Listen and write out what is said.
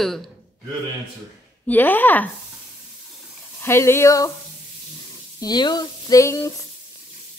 Good answer. Yeah. Hey Leo, you think.